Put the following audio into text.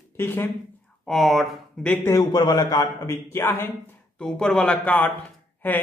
ठीक है, और देखते हैं ऊपर वाला कार्ड अभी क्या है। तो ऊपर वाला कार्ड है।